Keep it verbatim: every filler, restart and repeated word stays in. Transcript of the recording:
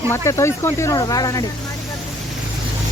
ಮತ್ತೆ ತೊಯ್ಸ್ಕೊಂತೀವಿ ನೋಡು, ಬೇಡ ನಡಿ.